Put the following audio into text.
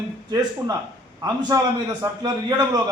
చేసుకున్న అంశాల మీద సర్క్యులర్ ఇవ్వడంలో.